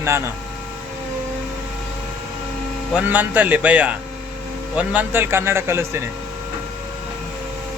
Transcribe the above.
ನಾನು. One ಮಂತಲ್ಲಿ bhaiya, one ಮಂತಲ್ಲಿ Kannada ಕಲಿಸ್ತೀನಿ.